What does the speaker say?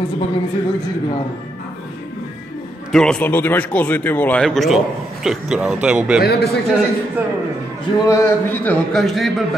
Se pak nemusí tolik přijít k. Ty vole, Stando, ty máš kozy, ty vole, ukaž to. Ty krávo, to je objem. A jinak bych se chtěl říct, že vole, jak vidíte, jo, každý blbec.